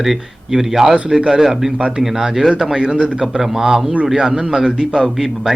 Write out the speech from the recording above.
இவர் யாரை சொல்லியிருக்காரு அப்படின்னு பார்த்தீங்கன்னா, ஜெயலலிதா அம்மா இறந்ததுக்கு அப்புறமா அவங்களுடைய அண்ணன் மகள் தீபாவுக்கு இப்போ